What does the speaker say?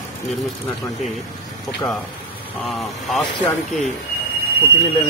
నిర్మిస్తున్నటువంటి ఒక హాస్యానికి పుట్టినిల్లు.